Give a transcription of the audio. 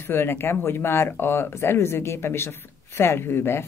Föl nekem, hogy már az előző gépem is a felhőbe.